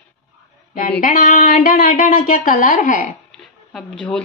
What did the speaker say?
डना डना डना, क्या कलर है। अब झोल।